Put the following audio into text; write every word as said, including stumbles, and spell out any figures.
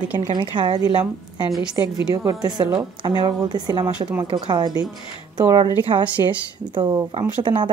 আদিকানকে আমি খাওয়া দিলাম অ্যান্ড ইশতিয়াক ভিডিও করতেছিল, আমি আবার বলতেছিলাম আসো তোমাকেও খাওয়া দিই। তো ওর অলরেডি খাওয়া শেষ, তো আমার সাথে না।